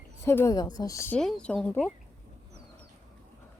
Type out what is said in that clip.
새벽 6시 정도?